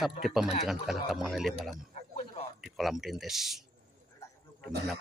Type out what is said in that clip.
Di pemancingan Galah Kamongan Lele malam di kolam rintis, di mana.